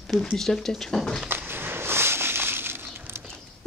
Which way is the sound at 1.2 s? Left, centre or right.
Right.